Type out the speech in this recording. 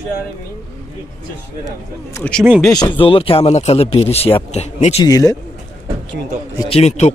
3500 dollar kamini qilib berishyapti. Necha yili? 2009. 2009.